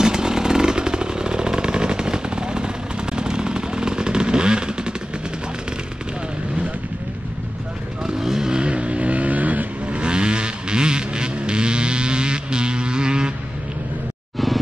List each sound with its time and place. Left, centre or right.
0.0 s vehicle: right
8.1 s vehicle: centre
8.5 s music: right
8.7 s vehicle: right
9.9 s vehicle: right